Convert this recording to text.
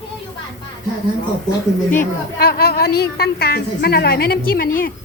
ถ้าทางครอบครัวเพิ่นบ่ นี่ ยอมรับ เอาอันนี้ตั้งกลาง มันอร่อยไหมน้ำจิ้มอันนี้